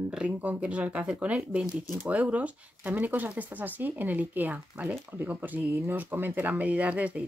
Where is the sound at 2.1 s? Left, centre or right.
Right.